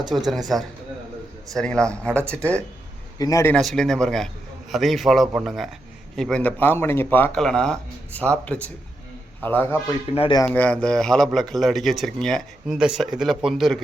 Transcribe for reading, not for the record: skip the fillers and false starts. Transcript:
அடைச்சி வச்சுருங்க சார், சரிங்களா? அடைச்சிட்டு பின்னாடி நான் சொல்லியிருந்தேன் பாருங்கள், அதையும் ஃபாலோ பண்ணுங்கள். இப்போ இந்த பாம்பை நீங்கள் பார்க்கலனா சாப்பிட்ருச்சு. அழகாக போய் பின்னாடி அங்கே அந்த ஹாலோ பிளாக் கல்லை அடுக்கி வச்சுருக்கீங்க. இந்த இதில் பொந்து இருக்குது.